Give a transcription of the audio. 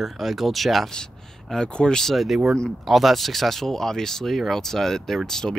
Gold shafts. Of course, they weren't all that successful, obviously, or else they would still be.